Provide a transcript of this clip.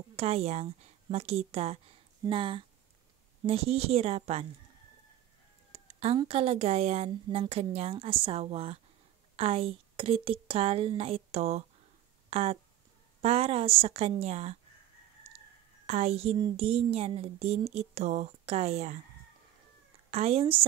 Kayang makita na nahihirapan. Ang kalagayan ng kanyang asawa ay kritikal na ito at para sa kanya ay hindi niya na din ito kaya. Ayon sa